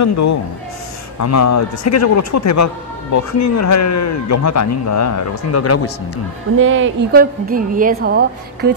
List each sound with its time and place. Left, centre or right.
0.0 s speech: left
6.6 s a woman's voice: right